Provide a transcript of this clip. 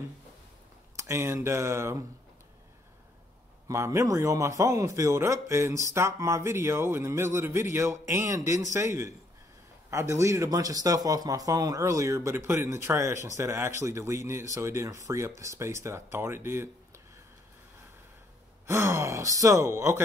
And my memory on my phone filled up and stopped my video in the middle of the video and didn't save it. I deleted a bunch of stuff off my phone earlier, but it put it in the trash instead of actually deleting it, so it didn't free up the space that I thought it did. So, okay.